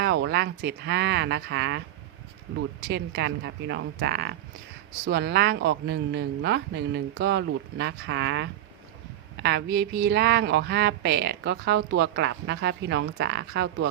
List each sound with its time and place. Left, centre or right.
0.0 s speech: right
2.8 s a woman's voice: right